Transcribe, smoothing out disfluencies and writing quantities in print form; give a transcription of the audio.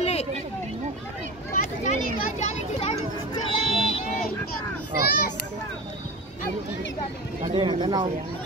Dali, nagtanaw.